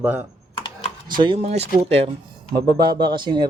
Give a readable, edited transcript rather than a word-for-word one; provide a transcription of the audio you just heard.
Baha. So yung mga scooter, mabababa kasi yung